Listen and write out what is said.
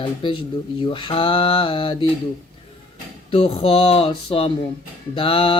পেশ দু, ইউহাদিদু। তুখাসামু।